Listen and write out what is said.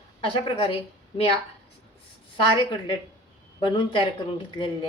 अशा प्रकारे मी सारे कटलेट बनवून तयार करून घेतलेले.